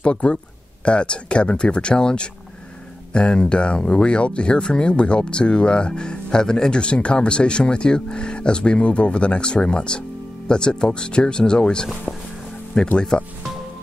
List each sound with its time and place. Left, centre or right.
0.0 s speech: left
6.8 s speech: left